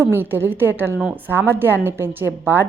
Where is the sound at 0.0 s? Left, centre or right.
Right.